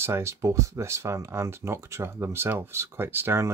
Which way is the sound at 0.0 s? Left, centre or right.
Right.